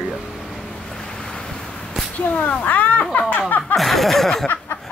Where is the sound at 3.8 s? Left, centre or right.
Centre.